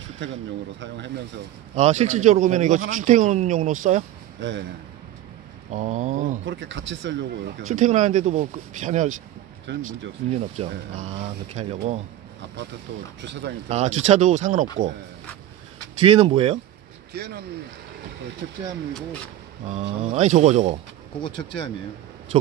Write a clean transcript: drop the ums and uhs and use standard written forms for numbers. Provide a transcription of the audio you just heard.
출퇴근용으로 사용하면서. 아, 실질적으로 보면 이거 그거 하나는 출퇴근용으로 써요? 예. 아. 그렇게 같이 쓰려고 이렇게. 출퇴근하는데도 뭐 전혀 문제 없어요. 문제는 없죠. 네. 아, 그렇게 하려고. 아파트 또 주차장에 아, 주차도 상관없고. 예. 뒤에는 뭐예요? 뒤에는 그 적재함이고. 아, 아니 저거. 그거 적재함이에요.